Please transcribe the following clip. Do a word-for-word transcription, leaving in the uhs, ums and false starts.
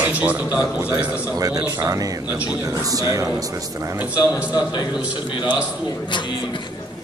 Fora, da bude L E D ekrani, da bude da sija na sve strane. Od samog starta igre u Srbiji rastu i.